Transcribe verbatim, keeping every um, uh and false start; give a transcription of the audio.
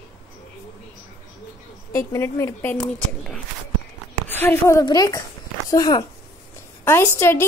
एक मिनट, मेरा पेन नहीं चल रहा। Sorry for the break. So हाँ, I study.